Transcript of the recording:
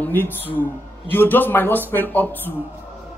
Need to, you just might not spend up to.